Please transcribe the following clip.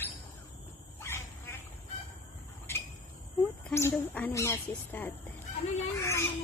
What kind of animals is that? Ano yan?